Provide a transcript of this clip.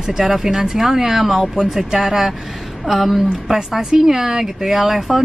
Secara finansialnya maupun secara prestasinya gitu ya, level.